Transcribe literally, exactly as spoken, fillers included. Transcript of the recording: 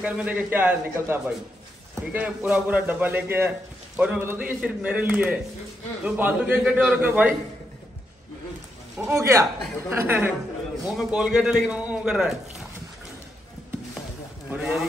में देखे क्या है निकलता भाई, ठीक है, पूरा पूरा डब्बा लेके है। और मैं बता दूं ये सिर्फ मेरे लिए है, तो फालतू के इकट्ठे हो रखे भाई। वो क्या मुंह में कोलगेट है लेकिन वो कर रहा है। और यार।